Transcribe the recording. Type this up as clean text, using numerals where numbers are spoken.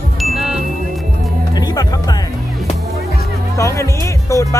หนึ่ง อันนี้บังคับแตก สองอันนี้ตูด